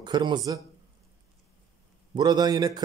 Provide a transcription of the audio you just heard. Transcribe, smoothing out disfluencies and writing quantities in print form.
Kırmızı. Buradan yine.